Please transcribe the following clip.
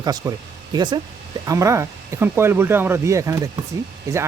কাজ করে, ঠিক আছে। তো আমরা এখন কয়েল বোল্টটা আমরা দিয়ে এখানে দেখতেছি এই যে।